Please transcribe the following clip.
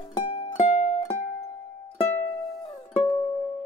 (no speech)